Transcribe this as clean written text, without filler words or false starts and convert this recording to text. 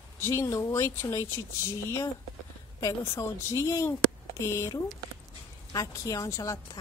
De noite, noite e dia. Pega o sol o dia inteiro. Aqui é onde ela tá.